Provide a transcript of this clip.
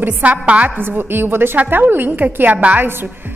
Sapatos, e eu vou deixar até o link aqui abaixo.